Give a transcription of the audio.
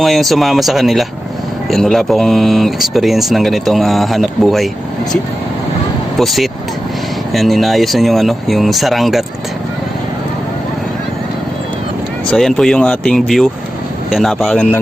Ngayon sumama sa kanila. Yan, wala pa akong experience ng ganitong hanap buhay. Pusit. Pusit. Yan, inayos na yung ano, yung saranggat. So ayan po yung ating view. Yan, napakagandang.